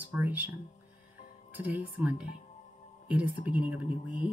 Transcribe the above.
Inspiration. Today is Monday. It is the beginning of a new week.